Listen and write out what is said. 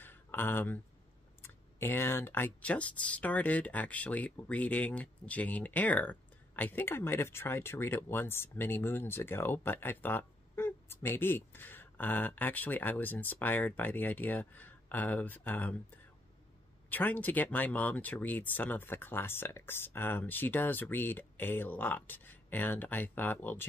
And I just started actually reading Jane Eyre. I think I might have tried to read it once many moons ago, but I thought, maybe. Actually, I was inspired by the idea of trying to get my mom to read some of the classics. She does read a lot, and I thought, well,